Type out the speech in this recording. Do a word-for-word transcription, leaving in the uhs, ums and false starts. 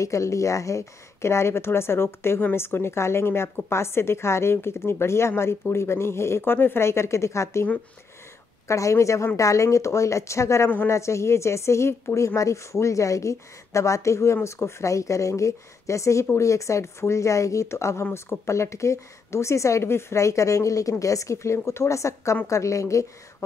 कर लिया है। किनारे पर थोड़ा सा रोकते हुए हम इसको निकालेंगे। मैं आपको पास से दिखा रही हूँ कि कितनी बढ़िया हमारी पूड़ी बनी है। एक और मैं फ्राई करके दिखाती हूँ। कढ़ाई में जब हम डालेंगे तो ऑयल अच्छा गर्म होना चाहिए। जैसे ही पूड़ी हमारी फूल जाएगी, दबाते हुए हम उसको फ्राई करेंगे। जैसे ही पूड़ी एक साइड फूल जाएगी तो अब हम उसको पलट के दूसरी साइड भी फ्राई करेंगे, लेकिन गैस की फ्लेम को थोड़ा सा कम कर लेंगे।